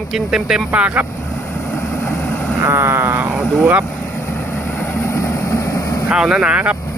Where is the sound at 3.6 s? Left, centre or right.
Centre.